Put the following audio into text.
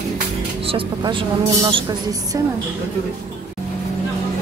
Сейчас покажу вам немножко здесь цены.